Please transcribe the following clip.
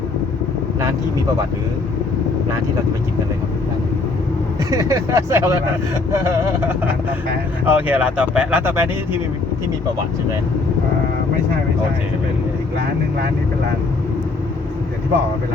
ร้านที่มีประวัติหรือร้านที่เราจะไปกินกันเลยครับร้านไหนแซวกัน ร้านตาแปะนะ โอเคร้านตาแปะร้านตาแปะนี่ที่มีประวัติใช่ไหม ไม่ใช่ไม่ใช่ โอเค จะเป็นอีกร้านหนึ่งร้านนี้เป็นร้าน อย่างที่บอกว่าเป็น